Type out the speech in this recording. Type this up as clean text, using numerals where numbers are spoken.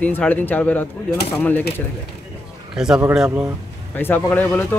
3, 3:30, 4 बजे रात को जो है ना सामान लेके चले गए। कैसा पकड़े आप लोग? पैसा पकड़े बोले तो।